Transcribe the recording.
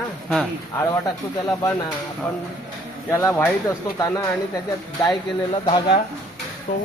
आडवा टाकतो त्याला बाणा. आपण याला व्हाईट असतो ताना आणि त्याच्यात डाय केलेला धागा तो.